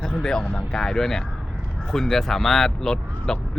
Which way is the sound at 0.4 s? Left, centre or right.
Left.